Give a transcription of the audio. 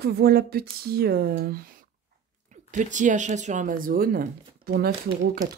Voilà, petit achat sur Amazon pour 9,99 €.